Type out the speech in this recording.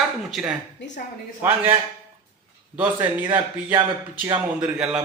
சாப்பிட்டு முடிச்சிட்டேன். நீ சாப்பிடு, நீங்க. வாங்க, தோசை நீ தான் பிய்யாமல் பிச்சிக்காமல் வந்திருக்க. எல்லாம்.